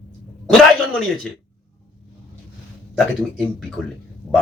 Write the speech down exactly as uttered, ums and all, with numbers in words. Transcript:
কোথায় জন্ম নিয়েছে, তাকে তুমি এমপি করলে।